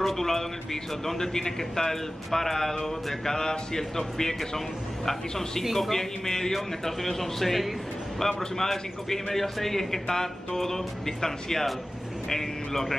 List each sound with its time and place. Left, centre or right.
0.0 s a man's voice: centre